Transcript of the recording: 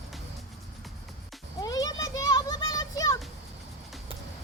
Yemedi abla, ben atıyorum.